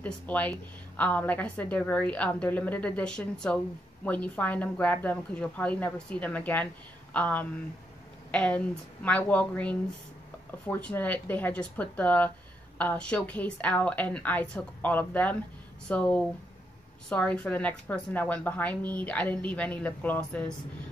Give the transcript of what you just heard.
Display. Like I said, they're limited edition, so when you find them, grab them, because you'll probably never see them again. And my Walgreens, fortunate, they had just put the showcase out, and I took all of them. So sorry for the next person that went behind me. I didn't leave any lip glosses.